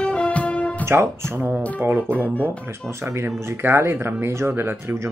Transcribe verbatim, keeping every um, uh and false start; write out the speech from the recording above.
Ciao, sono Paolo Colombo, responsabile musicale e drum major della Triugio.